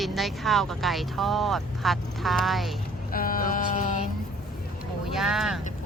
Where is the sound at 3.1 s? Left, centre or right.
Left.